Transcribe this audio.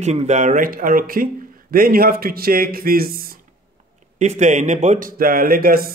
Clicking the right arrow key. Then you have to check these if they're enabled, the legacy.